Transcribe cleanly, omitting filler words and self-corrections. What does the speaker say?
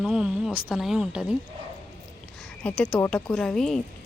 వస్తూనే ఉంటుంది. అయితే తోటకూర అవి.